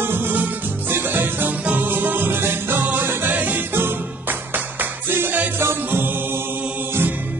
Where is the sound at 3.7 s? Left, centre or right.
Right.